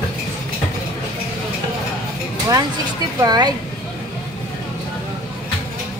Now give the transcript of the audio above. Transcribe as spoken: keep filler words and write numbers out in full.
one sixty-five.